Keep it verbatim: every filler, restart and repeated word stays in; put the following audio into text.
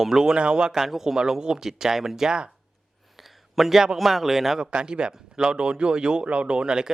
ผมรู้นะครับว่าการควบคุมอารมณ์ควบคุมจิตใจมันยาก มันยากมากๆเลยนะกับการที่แบบเราโดนยั่วยุเราโดนอะไรก็